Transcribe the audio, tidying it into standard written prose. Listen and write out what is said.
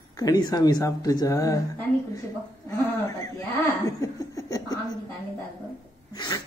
கனிசாமி சாப்பிட்டுருச்சா? தண்ணி குடிச்சுப்போ. பாத்தியா, சாமிக்கு தண்ணி தாக்கம்.